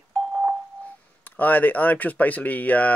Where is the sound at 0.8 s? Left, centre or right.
Left.